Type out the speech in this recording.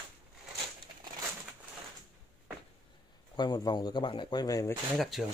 Quay một vòng rồi các bạn lại quay về với cái máy giặt trường.